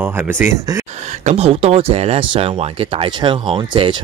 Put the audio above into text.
係咪先？咁好多謝咧上環嘅大昌行借出。